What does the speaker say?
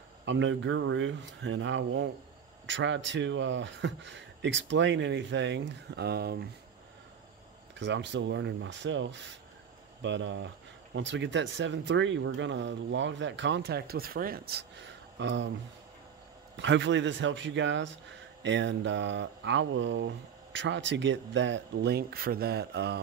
I'm no guru, and I won't try to explain anything because I'm still learning myself. But once we get that 7.3, we're going to log that contact with France. Hopefully this helps you guys, and I will try to get that link for that.